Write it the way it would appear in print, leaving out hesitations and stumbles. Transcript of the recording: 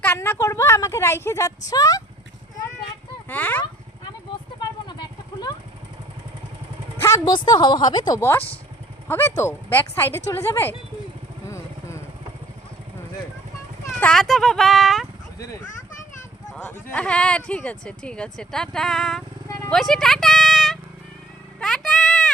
কান্না করবো, আমাকে রাইখে যাচ্ছ? হ্যাঁ, আমি বসতে পারবো না, ব্যাগটা খুলো। থাক, বসতে হবে তো, বস, হবে তো, ব্যাক সাইডে চলে যাবে। হুম হুম টাটা বাবা। হ্যাঁ ঠিক আছে, ঠিক আছে, টাটা। বসি, টাটা টাটা।